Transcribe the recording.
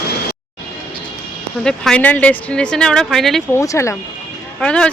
আমাদের ফাইনাল ডেস্টিনেশনে আমরা ফাইনালি পৌঁছালাম। আমরা তো।